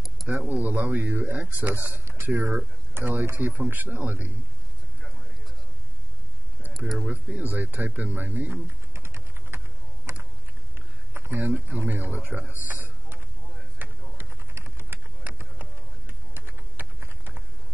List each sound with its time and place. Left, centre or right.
0.3 s a man's voice: right
7.1 s a man's voice: right
8.6 s typing: right
11.1 s speech: right
13.8 s a sound: right
14.1 s typing: right